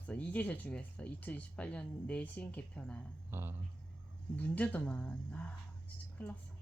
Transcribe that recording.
이게 제일 중요했어. 2028년 내신 개편안. 아. 문제더만. 아, 진짜 큰일 났어.